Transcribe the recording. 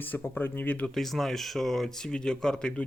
Попереднє відео, то й знає, що ці відеокарти йдуть.